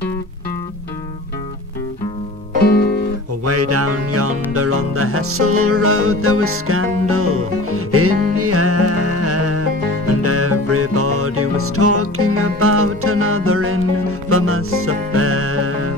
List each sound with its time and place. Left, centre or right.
3.4 s music: right